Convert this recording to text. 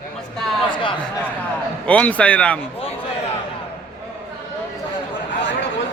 Om Sairam.